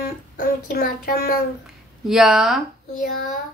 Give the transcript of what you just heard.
अंग की मात्रा मंग। य। य।